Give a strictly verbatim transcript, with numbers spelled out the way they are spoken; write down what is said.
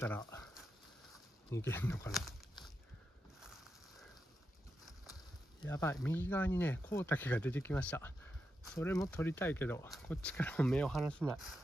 たら逃げんのかな。やばい、右側にねコウタケが出てきました。それも取りたいけど、こっちからも目を離せない。